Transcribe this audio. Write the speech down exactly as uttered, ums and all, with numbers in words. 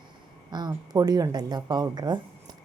പൊടിയുണ്ടല്ലോ, powder.